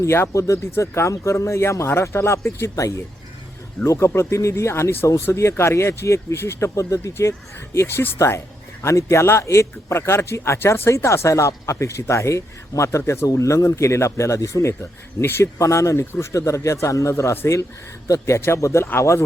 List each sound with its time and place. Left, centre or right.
0.0 s speech: left
13.0 s speech: left
13.2 s speech: left
15.5 s speech: left